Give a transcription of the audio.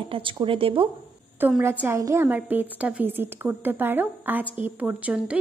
Attach করে দেব। তোমরা চাইলে আমার পেজটা ভিজিট করতে পারো। আজ এ পর্যন্তই।